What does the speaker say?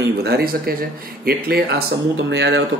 વધારી શકે છે. એટલે આ સમૂહ તમને યાદ આવે તો.